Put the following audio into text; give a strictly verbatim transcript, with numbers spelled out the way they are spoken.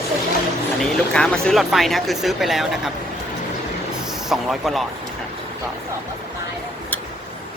อันนี้ลูกค้ามาซื้อหลอดไฟนะคือซื้อไปแล้วนะครับ สองร้อย กว่าหลอดนะครับก็